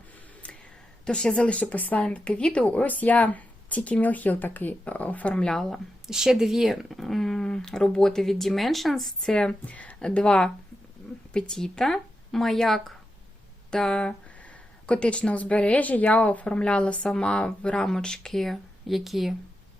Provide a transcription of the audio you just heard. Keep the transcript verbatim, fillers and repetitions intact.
Тож я залишу посилання на таке відео. Ось я тільки Mill Hill такий оформляла. Ще дві роботи від Dimensions. Це два петіта, маяк та котедж на узбережжі. Я оформляла сама в рамочки, які.